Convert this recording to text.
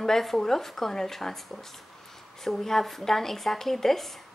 By 4 of kernel transpose. So we have done exactly this.